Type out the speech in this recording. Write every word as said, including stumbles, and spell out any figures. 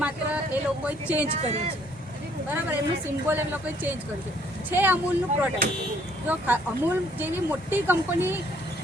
માત્ર એ લોકોએ ચેન્જ કરી છે, બરાબર? એમનું સિમ્બોલ એમ લોકોએ ચેન્જ કર્યું છે. છે અમૂલનું પ્રોડક્ટ. જો ખા- અમૂલ જેવી મોટી કંપની.